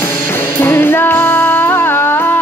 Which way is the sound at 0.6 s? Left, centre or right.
Left.